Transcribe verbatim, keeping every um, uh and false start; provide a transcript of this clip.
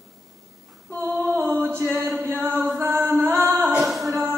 Ucierpiał za nas.